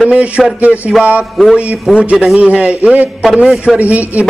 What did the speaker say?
परमेश्वर के सिवा कोई पूज्य नहीं है। एक परमेश्वर ही।